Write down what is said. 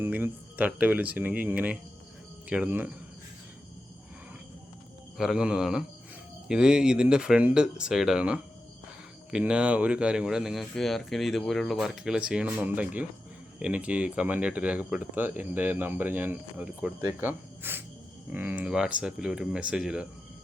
എന്തെങ്കിലും തട്ട് വലിച്ചിട്ടുണ്ടെങ്കിൽ ഇങ്ങനെ കിടന്ന് കറങ്ങുന്നതാണ്. ഇത് ഇതിന്റെ ഫ്രണ്ട് സൈഡാണ്. പിന്നെ ഒരു കാര്യം കൂടെ, നിങ്ങൾക്ക് ആർക്കെങ്കിലും ഇതുപോലെയുള്ള വർക്കുകൾ ചെയ്യണമെന്നുണ്ടെങ്കിൽ എനിക്ക് കമൻറ്റായിട്ട് രേഖപ്പെടുത്തുക. എന്റെ നമ്പർ ഞാൻ അതിൽ കൊടുത്തേക്കാം. വാട്സാപ്പിൽ ഒരു മെസ്സേജ് ഇടുക.